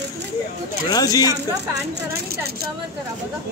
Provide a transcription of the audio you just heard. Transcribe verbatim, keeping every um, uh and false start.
मृणाल जी. Camera pan करा आणि त्यांच्यावर करा बघा.